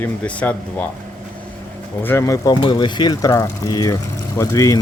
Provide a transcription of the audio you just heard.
72. Вже ми помили фільтра і подвійний.